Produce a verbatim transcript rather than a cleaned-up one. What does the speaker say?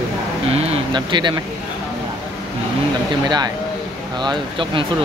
อืมจำชื่อได้ไหม อืมจำชื่อไม่ได้ แล้วก็ชกของฟุ